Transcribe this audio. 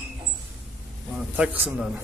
Mana tag qismlari.